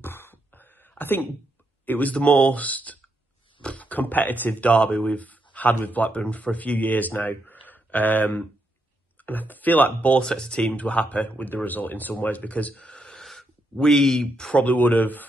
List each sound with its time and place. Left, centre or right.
0.0 s a sound: left
1.9 s speech: left
10.2 s speech: centre
14.3 s speech: centre
14.6 s speech: left